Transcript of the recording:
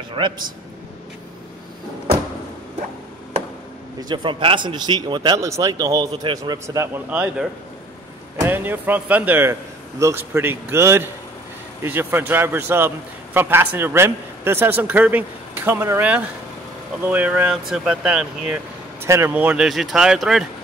Rips. Here's your front passenger seat and what that looks like. No holes, no tears, and rips to that one either. And your front fender looks pretty good. Here's your front driver's front passenger rim. Does have some curbing coming around all the way around to about down here, 10 or more. And there's your tire thread.